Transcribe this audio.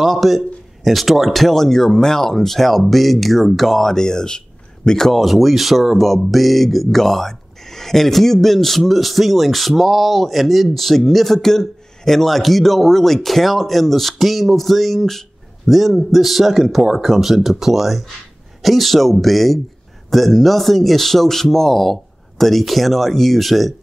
Stop it and start telling your mountains how big your God is, because we serve a big God. And if you've been feeling small and insignificant and like you don't really count in the scheme of things, then this second part comes into play. He's so big that nothing is so small that he cannot use it.